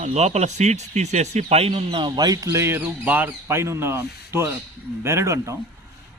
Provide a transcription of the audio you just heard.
లోపల సీడ్స్ తీసేసి పైనున్న white layer bar పైనున్న బెరడు అంటాం.